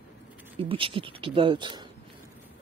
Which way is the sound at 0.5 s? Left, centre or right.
Right.